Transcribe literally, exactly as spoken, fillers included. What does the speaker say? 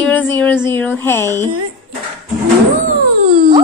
Zero zero zero. Hey. Ooh.